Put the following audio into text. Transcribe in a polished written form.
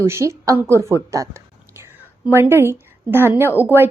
दिवशी अंकुर फुटतात. मंडळी, धान्य उगवायचे.